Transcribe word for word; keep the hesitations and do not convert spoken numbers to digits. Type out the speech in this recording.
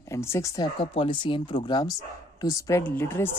And sixth है आपका policy and programs to spread literacy.